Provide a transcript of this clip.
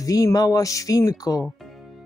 Drzwi, mała świnko.